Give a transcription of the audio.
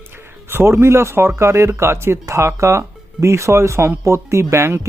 শর্মিলা সরকারের কাছে থাকা বিষয় সম্পত্তি ব্যাংক।